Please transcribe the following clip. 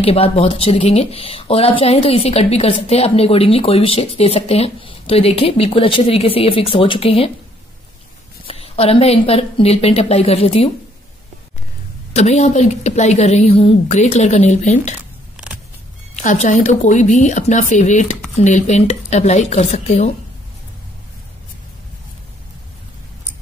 के बाद बहुत अच्छे दिखेंगे। और आप चाहें तो इसे कट भी कर सकते हैं, अपने अकॉर्डिंगली कोई भी शेप दे सकते हैं। तो ये देखिए बिल्कुल अच्छे तरीके से ये फिक्स हो चुके हैं। और अब मैं इन पर nail paint apply कर लेती हूँ। तो मैं यहाँ पर अप्लाई कर रही हूँ ग्रे कलर का नेल पेंट। आप चाहें तो कोई भी अपना favourite nail paint apply कर सकते हो।